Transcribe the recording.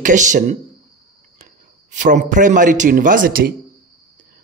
Education from primary to university.